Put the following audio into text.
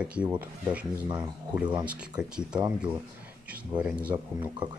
Такие вот, даже не знаю, хулиганские какие-то ангелы. Честно говоря, не запомнил, как.